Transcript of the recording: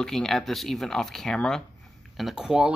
Looking at this even off camera, and the quality.